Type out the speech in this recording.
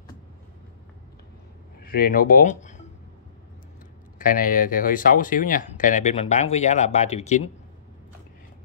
Reno 4. Cây này thì hơi xấu xíu nha. Cây này bên mình bán với giá là 3,9 triệu.